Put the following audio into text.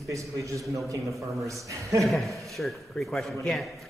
Basically just milking the farmers. Yeah, sure. Great question. Yeah.